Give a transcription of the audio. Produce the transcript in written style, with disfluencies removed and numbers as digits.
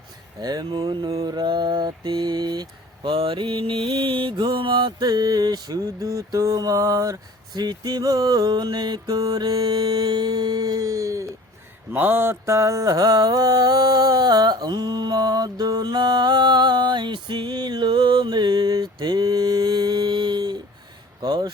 এমন রাতে পারিনি ঘুমাতে, শুধু তোমার স্মৃতি মনে করে। মাতাল হাওয়া উন্মাদনায় ছিল মেতে।